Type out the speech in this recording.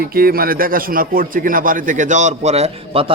কি মানে দেখাশোনা করছে কিনা বাড়ি থেকে যাওয়ার পরে বা।